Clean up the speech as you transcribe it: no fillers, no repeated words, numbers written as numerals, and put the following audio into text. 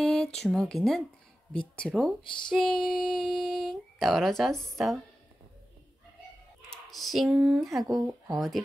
주먹이는 밑으로 싱 떨어졌어. 싱 하고 어디로?